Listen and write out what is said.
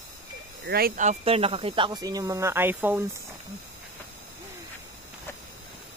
Right after nakakita ko sa inyong mga iPhones.